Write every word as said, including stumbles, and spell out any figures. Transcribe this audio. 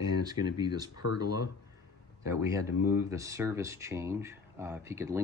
And it's gonna be this pergola that we had to move the service change. Uh, if you could link.